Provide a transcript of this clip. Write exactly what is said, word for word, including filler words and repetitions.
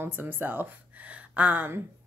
Lonesome self. Um,